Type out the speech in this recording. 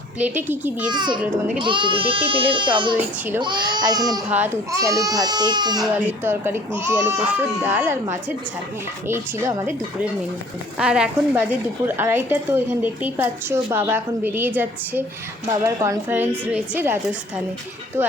প্লেটে কী কী দিয়েছে সেগুলো তোমাদেরকে দেখিয়ে দিই। দেখতেই পেলে টক দই ছিল, আর এখানে ভাত, উচ্ছে আলু ভাতে, কুমড়ো আলুর তরকারি, কুঁদরি আলু পোস্ত, ডাল আর মাছের ঝাল। এই ছিল আমাদের দুপুরের মেনু। আর এখন বাজে দুপুর 2:30। তো এখানে দেখতেই পাচ্ছ বাবা এখন বেরিয়ে যাচ্ছে, বাবার কনফারেন্স রয়েছে রাজস্থানে। তো।